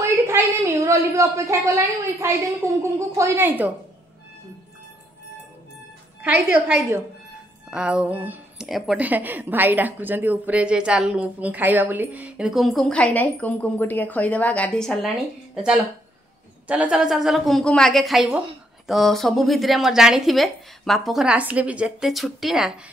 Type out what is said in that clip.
ଏଇଠି ଖାଇନେମି, ରଲି ବି ଅପେକ୍ଷା କଲାଣି, ମୁଁ ଏଇଠି ଖାଇଦେମି। କୁମକୁମକୁ ଖୋଇ ନାହିଁ ତ, ଖାଇଦିଅ ଖାଇଦିଅ। ଆଉ ଏପଟେ ଭାଇ ଡାକୁଛନ୍ତି ଉପରେ ଯେ ଚାଲ ଖାଇବା ବୋଲି, କିନ୍ତୁ କୁମକୁମ ଖାଇନାହିଁ। କୁମକୁମକୁ ଟିକେ ଖୋଇଦେବା, ଗାଧେଇ ସାରିଲାଣି ତ। ଚାଲ ଚାଲ ଚାଲ ଚାଲ ଚାଲ, କୁମକୁମ ଆଗେ ଖାଇବ। ତ ସବୁ ଭିତରେ ମୋର ଜାଣିଥିବେ, ବାପଘର ଆସିଲେ ବି ଯେତେ ଛୁଟି ନା।